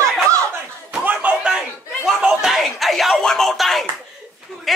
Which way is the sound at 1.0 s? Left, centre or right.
Right.